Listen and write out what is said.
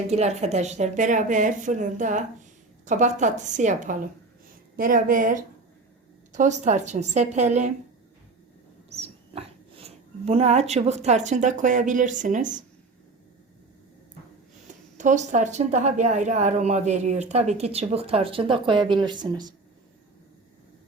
Sevgili arkadaşlar, beraber fırında kabak tatlısı yapalım. Beraber toz tarçın sepelim. Buna çubuk tarçın da koyabilirsiniz. Toz tarçın daha bir ayrı aroma veriyor. Tabii ki çubuk tarçın da koyabilirsiniz.